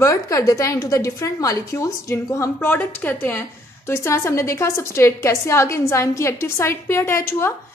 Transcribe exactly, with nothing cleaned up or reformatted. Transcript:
कर देता है into the different molecules, जिनको हम प्रोडक्ट कहते हैं। तो इस तरह से हमने देखा सबस्ट्रेट कैसे आगे एंजाइम की एक्टिव साइट पे अटैच हुआ।